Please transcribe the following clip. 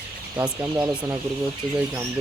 তো আজকে আমরা আলোচনা করব হচ্ছে যে।